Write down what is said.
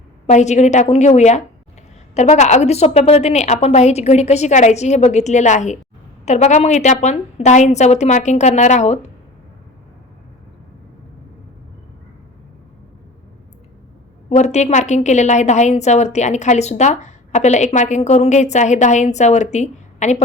बाहीची घडी टाकून घेऊया. तर बघा, अगदी सोप्या पद्धतीने आपण बाहीची घडी कशी काढायची हे बघितलेलं आहे. तर बघा, मग इथे आपण 10 इंचावरती मार्किंग करणार आहोत. वरती एक मार्किंग केलेलं आहे 10 इंचावरती आणि खालीसुद्धा आपल्याला एक मार्किंग करून घ्यायचं आहे 10 इंचावरती आणि.